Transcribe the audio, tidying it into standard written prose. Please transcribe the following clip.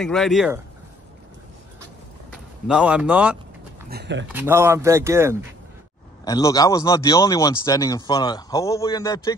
Right here. Now I'm not. Now I'm back in. And look, I was not the only one standing in front of. How old were you in that picture?